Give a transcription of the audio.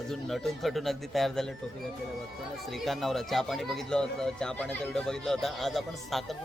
अजून नटून थटून अगदी तयार झाले, टोपी घातलेलं बघतो ना. श्रीकांत नवरा. चहा पाणी बघितलं होतं, चहा पाण्याचा व्हिडिओ बघितला होता. आज आपण साखर.